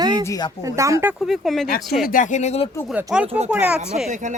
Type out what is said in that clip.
জি জি আপু, দামটা খুবই কমে দিচ্ছে। অ্যাকচুয়ালি দেখেন এগুলো টুকরা ছোট ছোট অল্প করে আছে। থান। আমরা তো এখানে।